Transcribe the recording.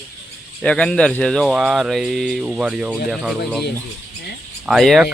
એક અંદર છે, જો આ રહી, ઉભા રહ્યો, હું દેખાડું વ્લોગમાં. આ એક.